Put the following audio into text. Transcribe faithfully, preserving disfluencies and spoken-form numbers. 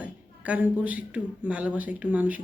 কারণ পুরুষ একটু ভালোবাসা, একটু মানসিক।